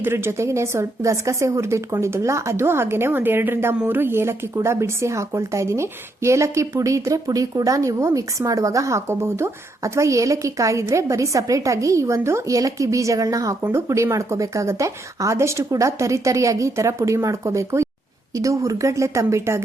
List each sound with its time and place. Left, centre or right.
0.0 s speech: right